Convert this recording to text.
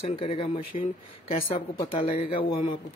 करेगा मशीन, कैसा आपको पता लगेगा वो हम आपको।